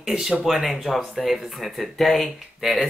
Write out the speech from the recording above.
It's your boy named Jarvis Davis, and today that is